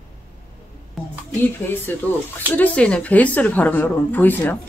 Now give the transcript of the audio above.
이 베이스도 3CE는 베이스를 바르면 여러분 보이세요?